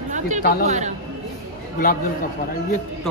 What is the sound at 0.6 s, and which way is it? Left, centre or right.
Speech, right.